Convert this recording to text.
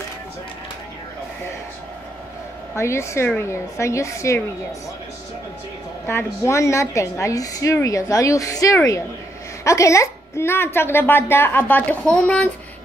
Are you serious? Are you serious? That 1-0. Are you serious? Are you serious? Okay, let's not talk about that, about the home runs.